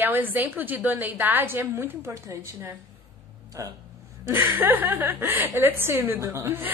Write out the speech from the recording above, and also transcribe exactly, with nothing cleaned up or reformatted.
É um exemplo de idoneidade, é muito importante, né? É. Ele é tímido.